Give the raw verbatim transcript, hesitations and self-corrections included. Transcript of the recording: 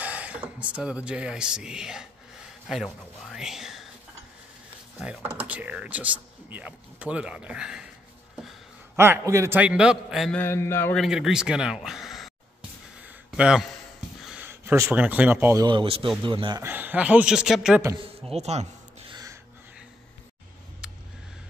Instead of the J I C. I don't know why. I don't really care. Just, yeah, put it on there. All right, we'll get it tightened up, and then uh, we're gonna get a grease gun out. Well, first we're gonna clean up all the oil we spilled doing that. That hose just kept dripping the whole time.